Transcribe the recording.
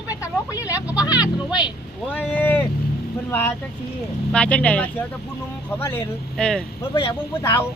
เป็นตลกไปยี่แหลมกับบ้าสนุกเว้ย โอ้ยเพิ่นว่าจังซี่ ว่าจังใด เพิ่นว่าเสียวแต่ผู้หนุ่มเขามาเล่น เออ เพิ่นบ่อยากเบิ่งผู้เฒ่า